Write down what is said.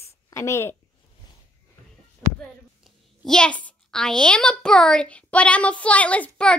I made it. Yes, I am a bird, but I'm a flightless bird.